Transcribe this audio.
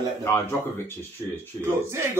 Like that. Djokovic is true, it's true. Close. There you go.